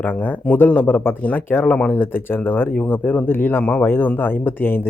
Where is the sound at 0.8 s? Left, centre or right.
Left.